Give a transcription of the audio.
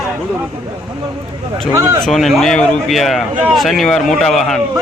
1490 રૂપિયા, શનિવાર મોટા વાહન.